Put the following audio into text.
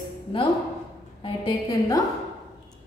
Now I take in the